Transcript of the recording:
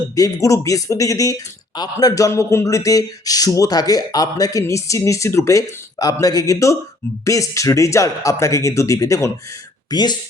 দেবগুরু বৃহস্পতি যদি আপনার জন্মকুণ্ডলিতে শুভ থাকে, আপনাকে নিশ্চিত নিশ্চিত রূপে আপনাকে কিন্তু বেস্ট রেজাল্ট আপনাকে কিন্তু দিবে। দেখুন,